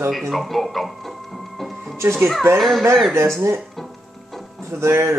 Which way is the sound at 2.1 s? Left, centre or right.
Centre.